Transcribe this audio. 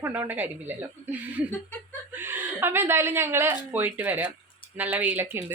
കൊണ്ടുപോകേണ്ട കാര്യമില്ലല്ലോ. അപ്പൊ എന്തായാലും ഞങ്ങള് പോയിട്ട് വരാം. നല്ല വെയിലൊക്കെ ഉണ്ട്.